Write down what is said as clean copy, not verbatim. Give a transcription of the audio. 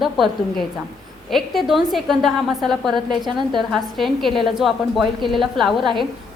परतून घ्यायचा. 1 ते 2 सेकंद हा मसाला परतल्याच्या नंतर हा स्ट्रेन केलेला जो आपण बॉईल केलेला फ्लावर आहे.